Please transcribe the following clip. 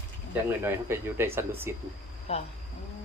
อย่างน้อยๆ เฮาก็อยู่ได้ชั้นดุสิต ค่ะ